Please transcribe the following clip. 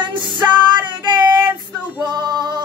Side against the wall.